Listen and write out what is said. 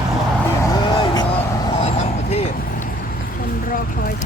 เรียกเลยรอคอยทั้งประเทศ คนรอคอย